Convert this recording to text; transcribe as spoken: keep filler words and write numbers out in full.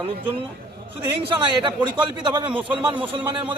জন্য শুধু হিংসা নয়, এটা পরিকল্পিতভাবে মুসলমান মুসলমানের মধ্যে।